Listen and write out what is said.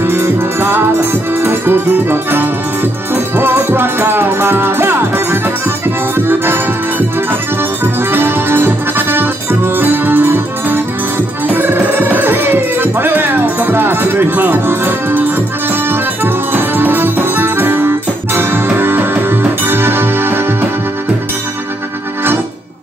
Inundada, o fogo acalma, o fogo acalma. Vai! Valeu, Elton, abraço, meu irmão.